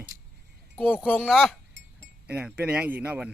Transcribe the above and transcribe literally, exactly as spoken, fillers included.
โกคงนะ ไอ้นั่นเป็นหยังอีกเนาะบัด